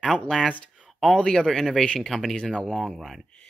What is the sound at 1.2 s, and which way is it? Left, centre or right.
Speech, left.